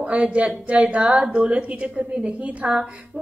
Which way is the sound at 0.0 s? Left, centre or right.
Right.